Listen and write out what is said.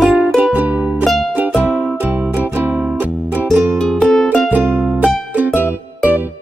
(no speech)